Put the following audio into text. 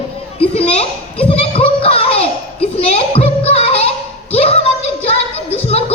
किसने किसने खूब कहा है, किसने खूब कहा है कि हम अपनी जान के दुश्मन को।